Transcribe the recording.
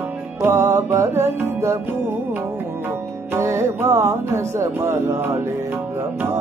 పాబరయిదము హే మానస మరాళేంద్ర.